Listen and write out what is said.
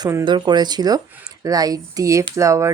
সুন্দর করেছিল, লাইট দিয়ে, ফ্লাওয়ার।